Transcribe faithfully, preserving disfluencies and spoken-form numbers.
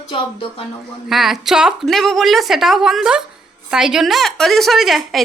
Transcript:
Chop দোকানও বন্ধ। হ্যাঁ, চপ নেবো বললো, সেটাও বন্ধ। তাই জন্য ওদিকে সরে যায়। এই।